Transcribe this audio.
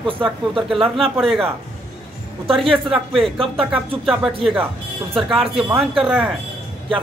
आपको सड़क पे उतर के लड़ना पड़ेगा। उतरिए सड़क पे, कब तक आप चुपचाप बैठिएगा? तुम सरकार से मांग कर रहे हैं।